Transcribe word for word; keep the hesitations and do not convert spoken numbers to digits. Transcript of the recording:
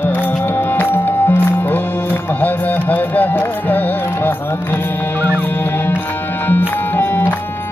Om Har Har Har Mahadev.